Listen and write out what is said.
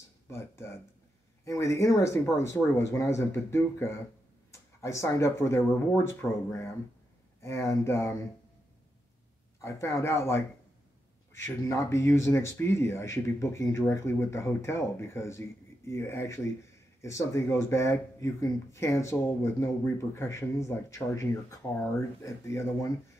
But anyway, the interesting part of the story was when I was in Paducah, I signed up for their rewards program, and I found out, like, should not be using Expedia. I should be booking directly with the hotel because you actually, if something goes bad, you can cancel with no repercussions, like charging your card at the other one.